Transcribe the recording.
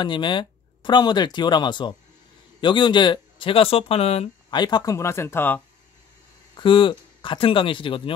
님의 프라모델 디오라마 수업. 여기도 이제 제가 수업하는 아이파크 문화센터 그 같은 강의실이거든요.